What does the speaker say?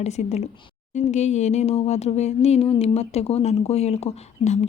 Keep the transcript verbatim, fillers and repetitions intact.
ಆಡಿಸಿದ್ದಳು. ನಿನಗೆ ಏನೇ ನೋವಾದ್ರೂ ನೀನು ನಿಮ್ಮತ್ತೆಗೋ ನನಗೋ ಹೇಳ್ಕೊ. ನಮ್ಮ.